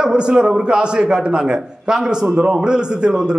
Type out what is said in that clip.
ஒரு சிலர் அவருக்கு ஆசையை காட்டினாங்க, காங்கிரஸ் வந்துடும், விடுதலை சிறுத்தைகள் வந்துரும்.